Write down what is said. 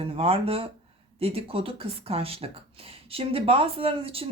Varlığı, dedikodu, kıskançlık. Şimdi bazılarınız için